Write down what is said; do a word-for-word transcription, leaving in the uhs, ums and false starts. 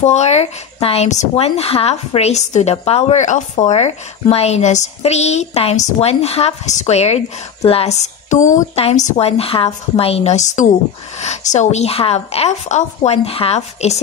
four times one half raised to the power of four minus three times one half squared plus two times one half minus two. So we have f of one half is